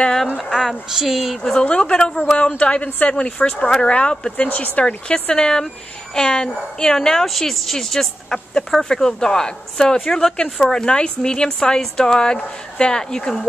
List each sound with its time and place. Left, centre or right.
0.6 s a woman's voice: centre
1.4 s a woman's voice: centre
2.6 s speech: left
4.5 s speech: left
5.3 s a woman's voice: centre
10.3 s a woman's voice: centre